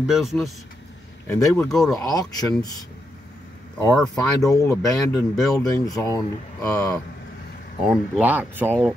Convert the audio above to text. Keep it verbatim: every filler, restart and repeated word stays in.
Business, and they would go to auctions or find old abandoned buildings on uh, on lots all.